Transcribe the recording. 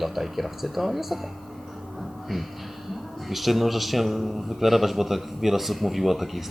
Pilota i kierowcy, to jest okej. Jeszcze jedną rzecz chciałem wyklarować, bo tak wiele osób mówiło o takich.